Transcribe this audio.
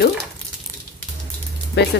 వేసే.